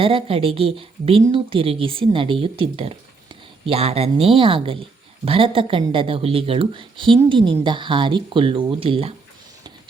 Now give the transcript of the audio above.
ಅದರ ಕಡೆಗೆ ಬೆನ್ನು ತಿರುಗಿಸಿ ನಡೆಯುತ್ತಿದ್ದರು. ಯಾರನ್ನೇ ಆಗಲಿ ಭರತಖಂಡದ ಹುಲಿಗಳು ಹಿಂದಿನಿಂದ ಹಾರಿ ಕೊಲ್ಲುವುದಿಲ್ಲ.